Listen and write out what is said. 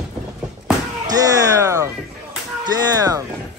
Damn. Damn.